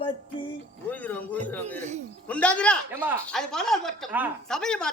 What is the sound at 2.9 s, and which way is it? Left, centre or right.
Speech, centre.